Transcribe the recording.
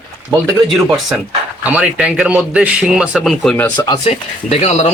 বলতে গেলে 0%। আমার এই ট্যাঙ্কের মধ্যে শিং মাছ এবং কই মাছ আছে। দেখেন আল্লাহর।